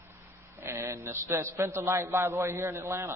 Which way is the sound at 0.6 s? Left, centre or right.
Right.